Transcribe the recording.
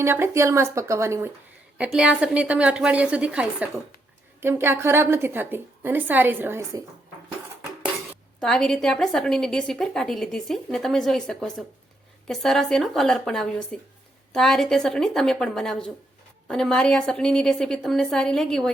આપણે તેલમાં જ પકવવાની હોય, એટલે આ ચટણી તમે અઠવાડિયા સુધી ખાઈ શકો, કેમ કે આ ખરાબ નથી થતી અને સારી જ રહે છે. તો આવી રીતે આપણે ચટણીની ડીશ ઉપર કાઢી લીધી છે અને તમે જોઈ શકો છો કે સરસ એનો કલર પણ આવ્યો છે. તો આ રીતે ચટણી તમે પણ બનાવજો અને મારી આ ચટણીની રેસીપી તમને સારી લાગી હોય.